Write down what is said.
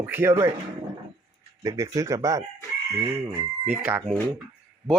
เคี้ยวด้วย เด็กๆซื้อกลับบ้าน มีกากหมู